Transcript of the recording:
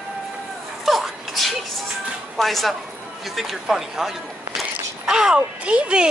Fuck! Jesus! Liza, you think you're funny, huh? You little bitch. Ow, David!